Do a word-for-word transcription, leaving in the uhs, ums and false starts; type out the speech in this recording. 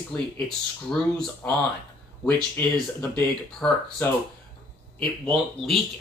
It screws on, which is the big perk. So it won't leak.